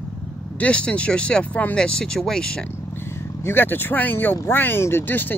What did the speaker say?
Distance yourself from that situation. You got to train your brain to distance.